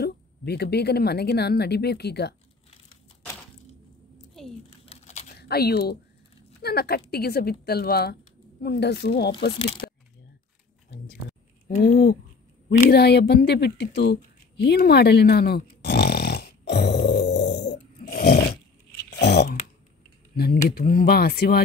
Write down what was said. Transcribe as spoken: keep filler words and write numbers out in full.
ಬೇಗ ಬೇಗನೆ ಮನೆಗೆ ನಾನು ನಡಿಬೇಕೀಗ. ಅಯ್ಯೋ, ನನ್ನ ಕಟ್ಟಿಗೆ ಸಹ ಬಿತ್ತಲ್ವಾ, ಮುಂಡಸು ವಾಪಸ್ ಬಿತ್ತ. ಓ, ಹುಳಿರಾಯ ಬಂದೇ ಬಿಟ್ಟಿತು, ಏನು ಮಾಡಲಿ ನಾನು? ನನಗೆ ತುಂಬ ಹಸಿವಾಗಿ.